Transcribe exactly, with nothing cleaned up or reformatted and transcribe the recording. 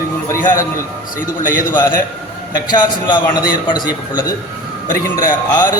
பரிகாரங்கள் செய்து கொள்ள ஏதுவாக லட்சார்ச்சனை விழாவானது ஏற்பாடு செய்யப்பட்டுள்ளது. வருகின்ற ஆறு.